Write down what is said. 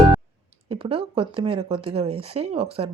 ఇప్పుడు కొత్తిమీర కొద్దిగా వేసి ఒకసారి.